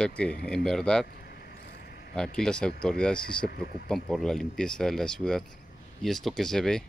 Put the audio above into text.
Que en verdad aquí las autoridades sí se preocupan por la limpieza de la ciudad, y esto que se ve.